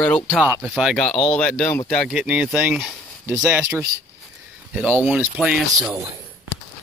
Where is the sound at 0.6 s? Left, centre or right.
Centre.